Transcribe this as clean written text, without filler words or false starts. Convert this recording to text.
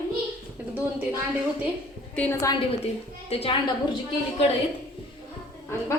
एक दोन तीन अंडे होते, तीनच अंडे होते. त्याची अंडा भुर्जी केली कढईत आणि.